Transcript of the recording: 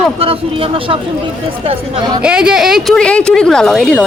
করা চুড়ি আমরা সব সময় বেচতে আসি না। এই যে এই চুড়িগুলো লো, এটি লো।